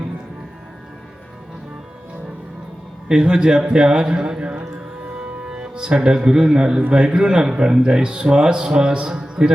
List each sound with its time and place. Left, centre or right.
3.1 s a man's voice: centre